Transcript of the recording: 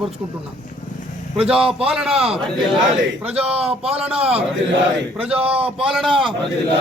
పరుచుకుంటున్నా. ప్రజాపాలన, ప్రజాపాలన, ప్రజాపాలన.